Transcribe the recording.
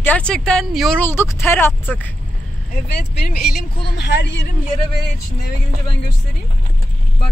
Gerçekten yorulduk, ter attık. Evet, benim elim kolum her yerim yara bere içinde. Eve gidince ben göstereyim. Bak.